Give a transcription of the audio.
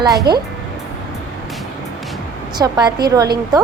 అలాగే చపాతీ రోలింగ్తో.